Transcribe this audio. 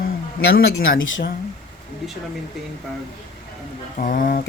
Ngano nagingani siya? Hindi siya na-maintain pag ano ba? Ah.